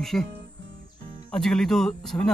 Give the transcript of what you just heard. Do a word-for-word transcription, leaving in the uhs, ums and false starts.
আজিকালিতো চাবি না।